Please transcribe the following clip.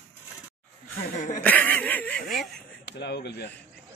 चला हो गल।